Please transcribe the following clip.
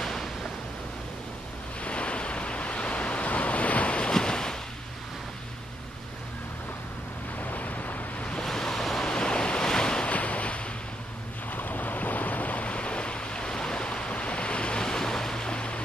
(no speech)